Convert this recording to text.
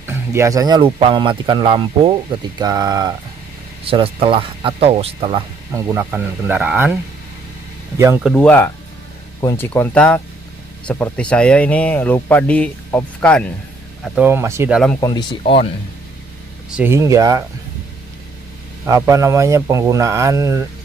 Biasanya lupa mematikan lampu ketika setelah menggunakan kendaraan. Yang kedua, kunci kontak seperti saya ini lupa di off-kan atau masih dalam kondisi on, sehingga penggunaan